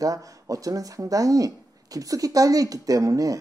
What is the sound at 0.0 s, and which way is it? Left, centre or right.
Speech, right.